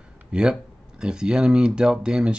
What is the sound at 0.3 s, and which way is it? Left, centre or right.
Speech, centre.